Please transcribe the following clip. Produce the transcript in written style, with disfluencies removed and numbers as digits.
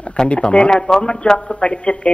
கண்டிப்பாம்மா. நான் கவர்மெண்ட் ஜாப்க்கு படிச்சிருக்கேன்.